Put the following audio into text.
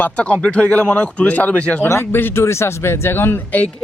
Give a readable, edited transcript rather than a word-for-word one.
বাঁধটা complete হয়ে গেলে মনে হয় টুরিস্ট আরো বেশি আসবে না? অনেক বেশি টুরিস্ট আসবে। যখন এই